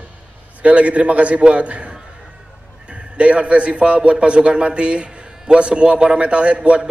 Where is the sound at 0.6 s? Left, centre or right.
Right.